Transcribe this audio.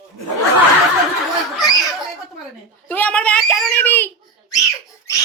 তুই আমার ব্যাগ কেন নিবি?